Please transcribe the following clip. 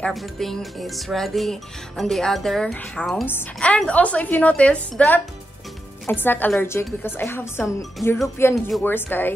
Everything is ready on the other house. And also, if you notice that it's not allergic because I have some European viewers, guys.